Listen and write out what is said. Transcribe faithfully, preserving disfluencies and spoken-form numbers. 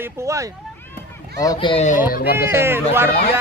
Oke, luar biasa. Luar biasa.